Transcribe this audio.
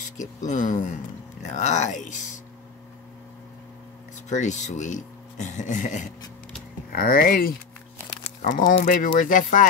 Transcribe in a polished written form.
Skiploom. Nice. That's pretty sweet. Alrighty. Come on, baby. Where's that 5?